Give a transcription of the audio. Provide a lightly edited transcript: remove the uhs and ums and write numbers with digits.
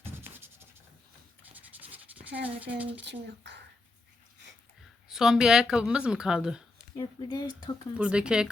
Herhalde benim için yok. Son bir ayakkabımız mı kaldı? Yok, bir de tokamız. Buradaki.